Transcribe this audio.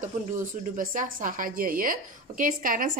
Ataupun 2 sudu besar sahaja ya. Okey, sekarang.